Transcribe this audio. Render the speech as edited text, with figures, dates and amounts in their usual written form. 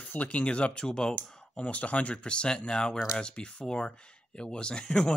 Flicking is up to about almost 100% now, whereas before it wasn't.